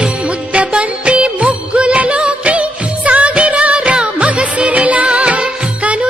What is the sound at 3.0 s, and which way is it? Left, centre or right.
Music, right.